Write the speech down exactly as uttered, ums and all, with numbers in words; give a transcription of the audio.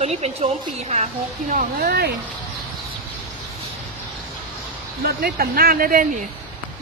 ตัวนี้เป็นโฉมปีห้าหกพี่น้องเอ้ย รถในตำนานเลยเด้นี่